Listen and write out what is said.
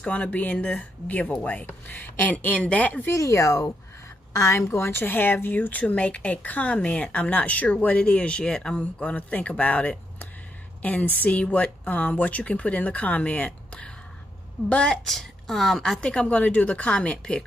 Going to be in the giveaway. And in that video, I'm going to have you to make a comment. I'm not sure what it is yet. I'm going to think about it and see what you can put in the comment. But I think I'm going to do the comment picker.